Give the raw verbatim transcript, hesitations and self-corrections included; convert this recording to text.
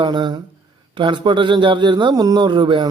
ആണ്. Transportation charge വരുന്നത് മുന്നൂറ് രൂപയാണ്.